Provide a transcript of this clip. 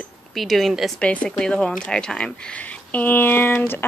be doing this basically the whole entire time. And